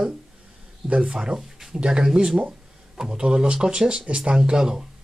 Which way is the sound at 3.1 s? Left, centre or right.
Centre.